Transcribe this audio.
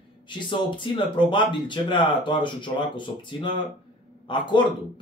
Și să obțină, probabil, ce vrea tovarășul Ciolacu să obțină, acordul.